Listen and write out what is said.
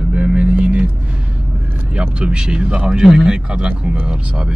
BMW'nin yeni yaptığı bir şeydi. Daha önce mekanik kadran kullanıyorlar sadece.